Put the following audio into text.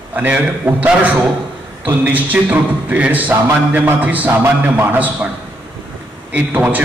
અને ઉતારશો તો નિશ્ચિત રૂપે સામાન્યમાંથી સામાન્ય માણસ પણ એ ટોચે.